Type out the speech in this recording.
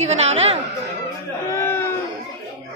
बनाओ ना।